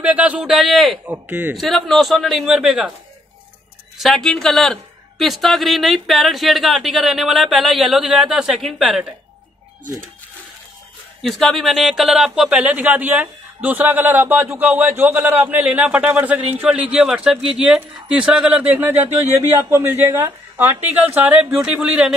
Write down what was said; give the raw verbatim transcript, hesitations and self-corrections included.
रुपए का सूट है ये, ओके। सिर्फ नौ सौ निन्यानवे रुपए का। सेकंड कलर पिस्ता ग्रीन नहीं, पैरेट शेड का आर्टिकल रहने वाला है। पहला येलो दिखाया था, सेकंड पैरेट है। जी। इसका भी मैंने एक कलर आपको पहले दिखा दिया है, दूसरा कलर अब आ चुका हुआ है। जो कलर आपने लेना है फटाफट से स्क्रीनशॉट लीजिए, व्हाट्सएप कीजिए। तीसरा कलर देखना चाहते हो ये भी आपको मिल जाएगा। आर्टिकल सारे ब्यूटीफुली रहने।